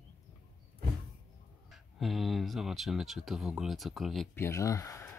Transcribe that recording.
Zobaczymy, czy to w ogóle cokolwiek pierze.